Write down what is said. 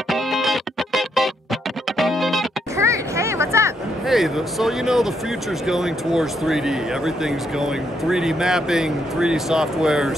Kurt, hey, what's up? Hey, so you know the future's going towards 3D. Everything's going 3D mapping, 3D software,